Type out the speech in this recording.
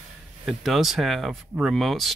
It does have remote